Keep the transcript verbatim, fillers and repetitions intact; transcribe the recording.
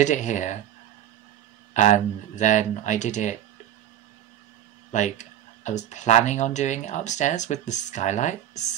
Did it here, and then I did it, like, I was planning on doing it upstairs with the skylights.